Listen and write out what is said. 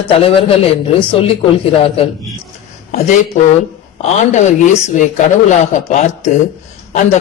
தலைவர்கள் என்று சொல்லிக் கொள்கிறார்கள். அதேபோல் ஆண்டவர் இயேசுவை கடவுளாக பார்த்து அந்த